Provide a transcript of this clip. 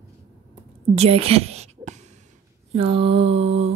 JK. No.